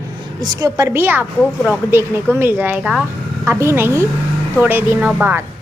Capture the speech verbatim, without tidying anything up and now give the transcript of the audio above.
इसके ऊपर भी आपको फ्रॉक देखने को मिल जाएगा, अभी नहीं, थोड़े दिनों बाद।